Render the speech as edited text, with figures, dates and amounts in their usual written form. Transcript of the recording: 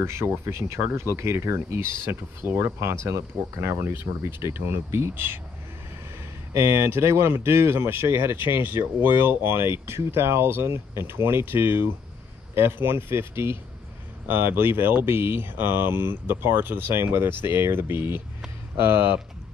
Shore Fishing Charters, located here in East Central Florida, Ponce Inlet, Port Canaveral, New Smyrna Beach, Daytona Beach. And today what I'm gonna do is I'm gonna show you how to change the oil on a 2022 F-150, I believe LB. The parts are the same whether it's the A or the B.